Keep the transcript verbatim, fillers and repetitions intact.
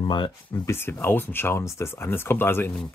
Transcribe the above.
Mal ein bisschen aus und schauen uns das an. Es kommt also in einem